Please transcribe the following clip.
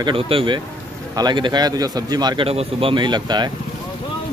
Market होते हुए। हालांकि देखा जाए तो जो सब्जी मार्केट है वो सुबह में ही लगता है।